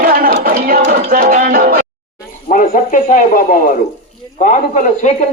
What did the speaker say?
మన సత్యసాయి బాబా వారు కానుకలు.